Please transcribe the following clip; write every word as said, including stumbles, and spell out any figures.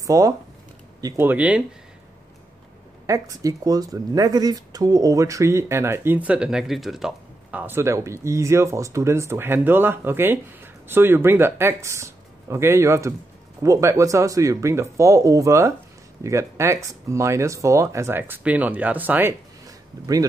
four equal again, x equals to negative two over three, and I insert the negative to the top. Uh, so that will be easier for students to handle lah, okay? So you bring the x, okay, you have to work backwards, uh, so you bring the four over, you get x minus four, as I explained on the other side. Bring the